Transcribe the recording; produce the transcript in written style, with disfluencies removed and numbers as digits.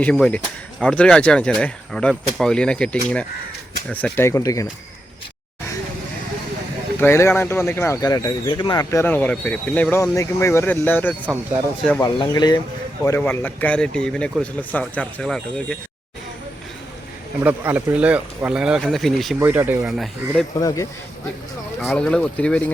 Finishing point അവിടുത്തെ ഒരു കാഴ്ച കാണിച്ചാലേ. അവിടെ ഇപ്പോൾ പൗലീനെ കെട്ടി ഇങ്ങനെ സെറ്റായിക്കൊണ്ടിരിക്കുകയാണ്. ട്രെയിൽ കാണാനായിട്ട് വന്നിരിക്കുന്ന ആൾക്കാരായിട്ട് ഇവരൊക്കെ നാട്ടുകാരാണ് കുറേ പേര്. പിന്നെ ഇവിടെ വന്നിരിക്കുമ്പോൾ ഇവരുടെ എല്ലാവരുടെ സംസാരം വെച്ചാൽ വള്ളംകളിയും ഓരോ വള്ളക്കാരെ ടീമിനെ കുറിച്ചുള്ള ചർച്ചകളായിട്ട്. ഇതൊക്കെ നമ്മുടെ ആലപ്പുഴയിലെ വള്ളംകളി നടക്കുന്ന ഫിനിഷിംഗ് പോയിട്ടായിട്ട് കാണുന്നത്. ഇവിടെ ഇപ്പോൾ നോക്കി ആളുകൾ ഒത്തിരി പേര്.